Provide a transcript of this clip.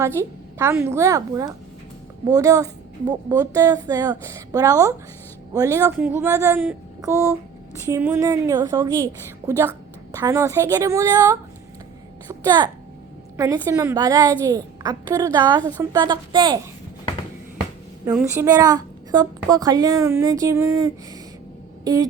하지? 다음 누구야? 뭐야? 못 되었어요. 뭐라고? 원리가 궁금하다고 질문한 녀석이 고작 단어 3개를 못 외워? 숙제 안 했으면 맞아야지. 앞으로 나와서 손바닥 대. 명심해라. 수업과 관련 없는 질문은.